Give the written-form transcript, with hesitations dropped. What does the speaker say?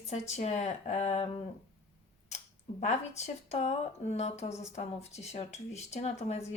Chcecie bawić się w to, no to zastanówcie się oczywiście. Natomiast